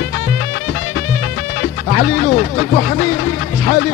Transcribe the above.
عليلو قلبه حنين شحال.